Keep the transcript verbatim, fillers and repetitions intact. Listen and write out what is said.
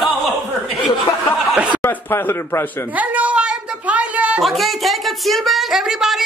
All over me. Best pilot impression. Hello, I am the pilot. Okay, take a seatbelt, everybody.